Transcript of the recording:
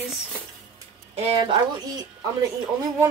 And I'm gonna eat only one.